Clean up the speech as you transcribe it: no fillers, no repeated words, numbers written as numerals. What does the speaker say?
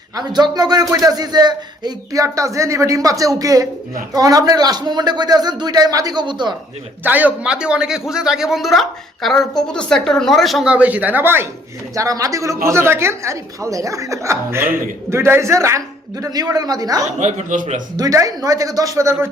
আমি যত্ন করে কইতাছি যে এই পিয়ারটা যে নিবে ডিম বাচ্চা উকে, না। তখন আপনি লাস্ট মোমেন্টে কইতাছেন দুইটাই মাদি কবুতর। জি ভাই। যাই হোক, মাদি অনেকে খুঁজে থাকে বন্ধুরা, কারণ কবুতর সেক্টরে নরের সংখ্যা বেশি, তাই না ভাই? যারা মাদিগুলো খুঁজে থাকেন, আরে ফাল দেয় না। ধরেন নাকি? দুইটাই যে রান, দুইটা নিউ মডেল মাদি না? 9 ফুট 10 ফুট আছে। দুইটাই 9 থেকে 10 ফেদার করে।